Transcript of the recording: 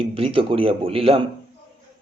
বিবৃত করিয়া বলিলাম।